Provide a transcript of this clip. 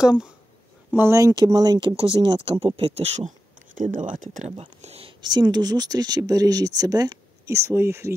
Маленьким-маленьким козеняткам попити що. Йти давати треба. Всім до зустрічі, бережіть себе і своїх рідних.